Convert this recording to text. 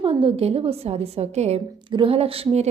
ಒಂದು ಗೆಲುವು ಸಾಧಿಸೋಕೆ ಗೃಹಲಕ್ಷ್ಮಿಯರೇ.